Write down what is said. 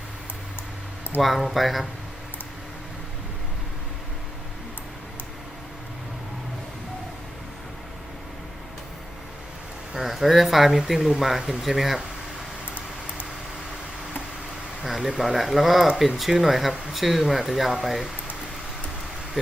วางลงไปครับ ก็ได้ไฟล์ meeting room มาเห็นใช่ไหมครับ เรียบร้อยแล้ว แล้วก็เปลี่ยนชื่อหน่อยครับ ชื่อมันอาจจะยาวไป